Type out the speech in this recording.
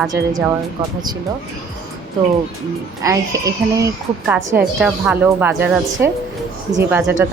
বাজারে যাওয়ার কথা ছিল। তো এখানে খুব কাছে একটা ভালো বাজার আছে, যে বাজারটা।